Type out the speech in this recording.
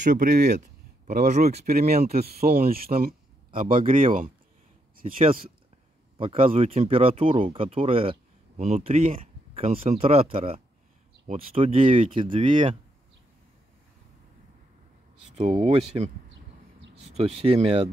Большой привет! Провожу эксперименты с солнечным обогревом. Сейчас показываю температуру, которая внутри концентратора. Вот 109,2, 108, 107,1.